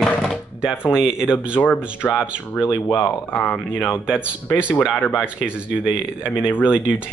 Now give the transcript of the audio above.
Definitely, it absorbs drops really well. You know, that's basically what OtterBox cases do. They really do